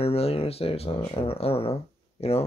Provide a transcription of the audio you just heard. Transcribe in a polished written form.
Million or say or something. I don't know. You know.